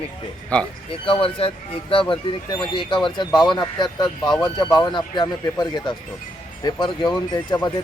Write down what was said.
निघते. एका वर्षात एकदा भरती निघते, म्हणजे एका वर्षात 52 हप्त्यात, तर 52च्या 52 हप्ते आम्ही पेपर घेत असतो. पेपर घेऊन त्याच्यामध्ये.